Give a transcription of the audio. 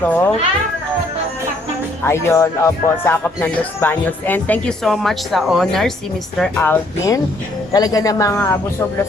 Ayun, opo, sakop ng Los Baños. And thank you so much sa owner, si Mr. Alvin. Talaga na mga busog.